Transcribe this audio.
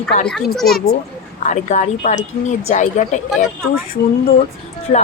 Parking করব। আর গাড়ি পার্কিংয়ের জায়গাটা এত সুন্দর।